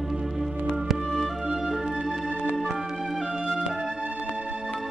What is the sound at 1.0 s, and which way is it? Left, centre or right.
Music, centre.